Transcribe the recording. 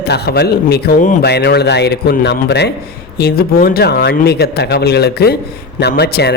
தகவல் மிகவும் பயனுள்ளதாக இருக்கும் நம்புகிறேன். இது போன்ற ஆன்மீக தகவல்களுக்கு நம்ம சேனல்.